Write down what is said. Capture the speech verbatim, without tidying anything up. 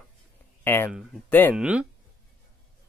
And then.